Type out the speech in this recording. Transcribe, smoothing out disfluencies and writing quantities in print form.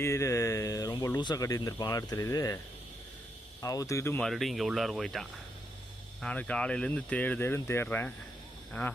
ரொம்ப லூஸாக கட்டியிருந்துருப்பாங்களான்னு தெரியுது. அவுத்துக்கிட்டு மறுபடியும் இங்கே உள்ளார போயிட்டான். நானும் காலையிலேருந்து தேடு தேடுன்னு தேடுறேன்.